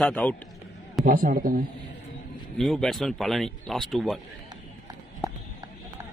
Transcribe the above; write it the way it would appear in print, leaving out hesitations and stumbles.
Out. Pass நடத்துங்க. New batsman Palani, last 2 ball.